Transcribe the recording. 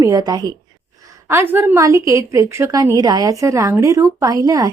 मिळत आहे. आजवर मालिकेत प्रेक्षकांनी रायाचं रांगडे रूप पाहिलं आहे.